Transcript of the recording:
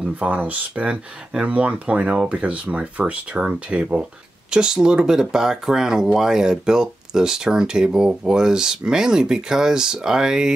Vinyl Spin, and 1.0 because it's my first turntable. Just a little bit of background on why I built this turntable was mainly because I